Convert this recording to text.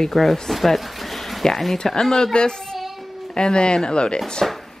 Gross, but yeah, I need to unload this and then load it.